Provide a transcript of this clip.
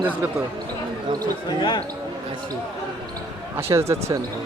কত? 80,000 চাচ্ছেন।